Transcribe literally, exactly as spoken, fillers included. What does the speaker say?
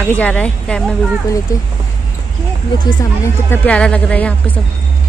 आगे जा रहा है कैब में बेबी को लेके। देखिए सामने कितना प्यारा लग रहा है यहाँ पे सब।